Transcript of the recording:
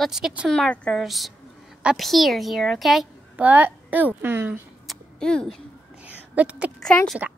Let's get some markers up here, okay? But, ooh, ooh. Look at the crunch I got.